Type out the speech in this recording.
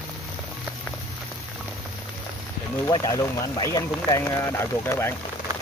Trời mưa quá trời luôn mà anh Bảy anh cũng đang đào chuột các bạn.